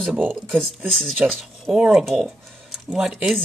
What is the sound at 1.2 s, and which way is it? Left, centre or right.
Speech, right.